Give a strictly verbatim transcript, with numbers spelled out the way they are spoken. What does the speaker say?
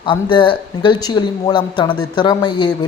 அந்த நிகழ்ச்சிகளின் மூலம் தனது திறமையை.